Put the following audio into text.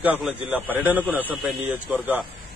శ్రీకాకుళం జిల్లా పర్యటనకు నర్సంపేట నియోజకవర్గ.